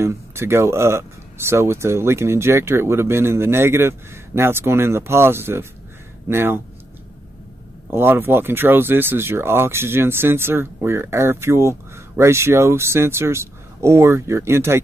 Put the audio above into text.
To go up. So with the leaking injector, it would have been in the negative. Now it's going in the positive. Now, a lot of what controls this is your oxygen sensor or your air fuel ratio sensors or your intake.